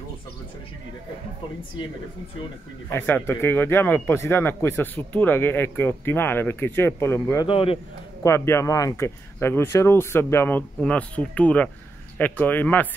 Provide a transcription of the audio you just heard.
Rossa, Protezione Civile, è tutto l'insieme che funziona e quindi fa Esatto, perché ricordiamo che Positano ha questa struttura che è ottimale, perché c'è il poliambulatorio, qua abbiamo anche la Croce Rossa, abbiamo una struttura, ecco, il massimo.